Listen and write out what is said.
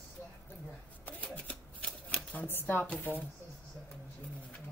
Unstoppable.